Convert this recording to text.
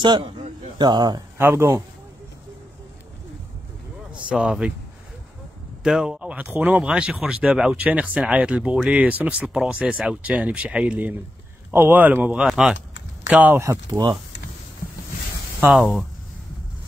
Yeah, alright. Have a good one. صافي. داو واحد خونا ما بغاش يخرج دابا عاوتاني، خصني نعيط للبوليس ونفس ال process عاوتاني باش يحيد لي من او والو ما بغاش. هاي كاو حبو، ها هو.